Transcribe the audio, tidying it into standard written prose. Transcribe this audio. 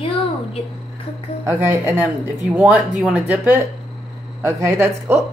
Okay, and then if you want, do you want to dip it? Okay, that's, oh.